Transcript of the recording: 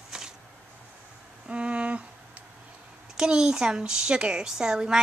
It's gonna need some sugar, so we might